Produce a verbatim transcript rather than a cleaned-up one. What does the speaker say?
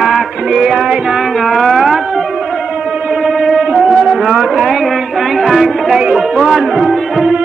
គ្នាហើយណាងត់ងត់ឯងអញអញក្តីប្រពន្ធ។